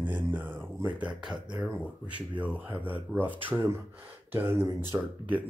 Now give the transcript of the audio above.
And then we'll make that cut there, and we should be able to have that rough trim done, and then we can start getting